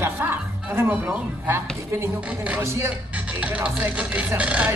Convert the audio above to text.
Fach. Raymond Blanc, ja, ich bin nicht nur gut im Tranchieren, ich bin auch sehr gut im Zerteilen.